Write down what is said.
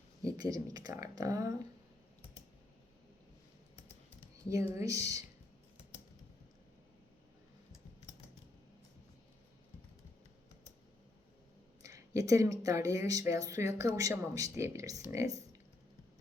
Yeteri miktarda yağış Yeteri miktarda yağış veya suya kavuşamamış diyebilirsiniz.